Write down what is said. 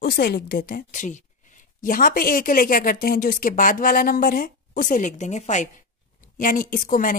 उसे लिख देते हैं 3। यहाँ पे ए के लिए क्या करते हैं, जो इसके बाद वाला नंबर है उसे लिख देंगे 5, यानी इसको मैंने।